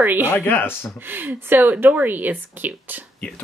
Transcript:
I guess. So Dory is cute. Yeah,